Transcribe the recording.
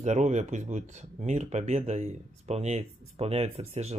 Здоровья, пусть будет мир, победа и исполняются все желания.